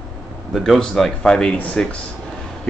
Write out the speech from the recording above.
The Ghost is like 586.